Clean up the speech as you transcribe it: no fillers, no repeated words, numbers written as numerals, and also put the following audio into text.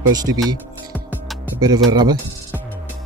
Supposed to be a bit of a rubber.